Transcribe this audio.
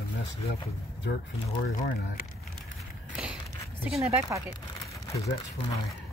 Mess it up with dirt from the Hori Hori knife. Stick it in the back pocket. Because that's for my.